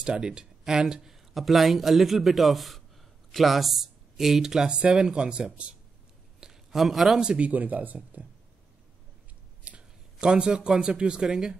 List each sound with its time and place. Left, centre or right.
0.0 s speech: centre
4.6 s a man's voice: right
6.4 s a sound: centre
7.5 s speech: right
9.7 s a sound: right
10.2 s a man's voice: right